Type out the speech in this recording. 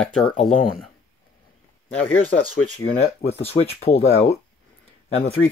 Alone. Now here's that switch unit with the switch pulled out and the three